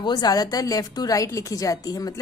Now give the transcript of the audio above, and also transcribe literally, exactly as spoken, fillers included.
वो ज्यादातर left to right लिखी जाती है, मतलब।